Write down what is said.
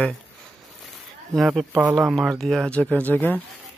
यहाँ पे पाला मार दिया है जगह जगह।